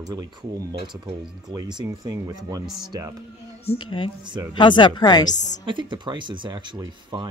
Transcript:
Really cool multiple glazing thing with one step. Okay. So how's that price? I think the price is actually fine.